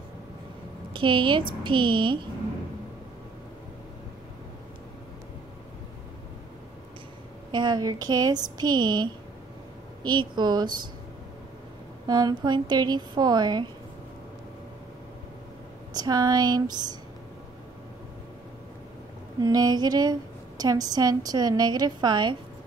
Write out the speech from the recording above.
Ksp, you have your Ksp equals 1.34 times 10 to the negative 5.